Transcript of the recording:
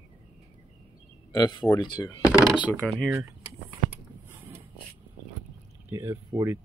F42. Let's look on here. The F42.